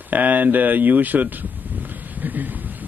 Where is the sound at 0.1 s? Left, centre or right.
Right.